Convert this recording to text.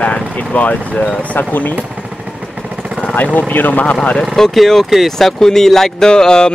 And it was Sakuni. I hope you know Mahabharata. Okay, Sakuni, like the